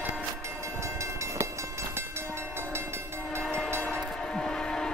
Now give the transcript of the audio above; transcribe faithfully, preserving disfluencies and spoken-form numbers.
(no speech)